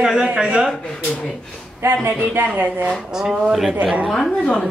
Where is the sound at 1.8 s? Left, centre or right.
Right.